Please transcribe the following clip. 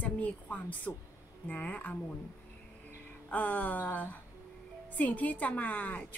จะมีความสุขนะอามุน สิ่งที่จะมา